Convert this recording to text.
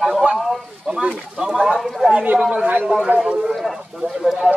ประมาณ 2 วัน นี่ เบิ่งหาง เบิ่งหางเขา